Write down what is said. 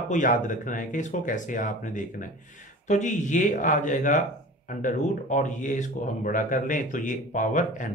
आपको याद रखना है कि इसको कैसे आपने देखना है। तो जी ये आ जाएगा अंडर रूट और ये इसको हम बड़ा कर लें तो ये पावर एन।